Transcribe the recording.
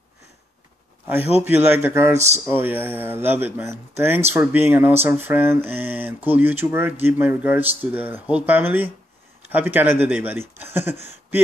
I hope you like the cards. Oh yeah, I love it, man. Thanks for being an awesome friend and cool YouTuber. Give my regards to the whole family. Happy Canada Day, buddy.